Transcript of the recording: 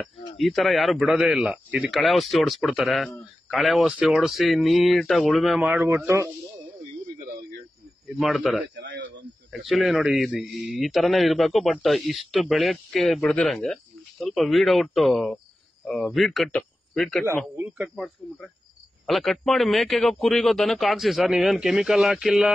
ಈ ತರ ಯಾರು ಬಿಡೋದೇ ಇಲ್ಲ. ಇದು ಕಳೆ ಔಷಧಿ ಹೊಡಿಸ್ಬಿಡ್ತಾರೆ. ಕಳೆ ಔಷಧಿ ಹೊಡಿಸಿ ನೀಟಾಗಿ ಉಳುಮೆ ಮಾಡ್ಬಿಟ್ಟು ಇದ್ ಮಾಡ್ತಾರೆ. ಆಕ್ಚುಲಿ ನೋಡಿ, ಇದು ಈ ತರನೇ ಇರ್ಬೇಕು. ಬಟ್ ಇಷ್ಟು ಬೆಳೆಯಕ್ಕೆ ಬಿಡದಿರಂಗೆ ಸ್ವಲ್ಪ weed out, weed cut. ಹುಲ್ ಕಟ್ ಮಾಡ್ಸ್ಕೊಂಡ್ಬಿಟ್ರೆ? ಅಲ್ಲ, ಕಟ್ ಮಾಡಿ ಮೇಕೆಗೋ ಕುರಿಗೋ ದನಕ್ಕೆ ಹಾಕ್ಸಿ ಸರ್. ನೀವೇನ್ ಕೆಮಿಕಲ್ ಹಾಕಿಲ್ಲ.